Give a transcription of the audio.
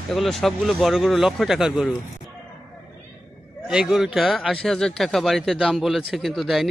এগুলো সবগুলো বড় গরু, লক্ষ টাকার গরু। এই গরুটা 80,000 টাকা বাড়িতে দাম বলেছে, কিন্তু দেয়নি।